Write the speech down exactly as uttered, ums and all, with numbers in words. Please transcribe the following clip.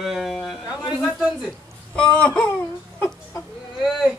Ihangane gato nze. Eh.